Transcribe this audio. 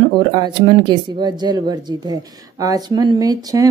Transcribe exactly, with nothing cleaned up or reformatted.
और आचमन के सिवा जल वर्जित है। आचमन में छह।